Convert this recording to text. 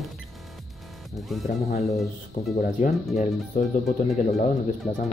Aquí entramos a la configuración y a estos dos botones de los lados nos desplazamos.